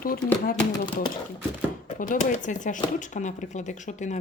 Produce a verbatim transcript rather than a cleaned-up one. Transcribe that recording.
Турні гарні лоточки. Подобається ця штучка, наприклад, якщо ти на